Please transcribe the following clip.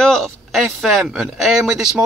Of FM and AM with this.